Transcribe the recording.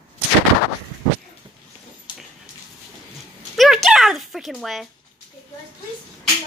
Leroy, get out of the freaking way. Okay, guys, please.